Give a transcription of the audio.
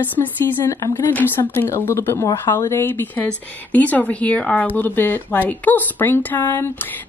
Christmas season, I'm gonna do something a little bit more holiday because these over here are a little bit like a little springtime.